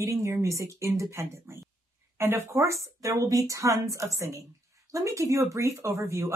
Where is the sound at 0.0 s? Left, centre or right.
Right.